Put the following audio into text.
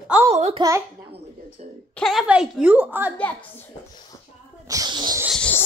Oh, okay. That one we did too. Can I you are next.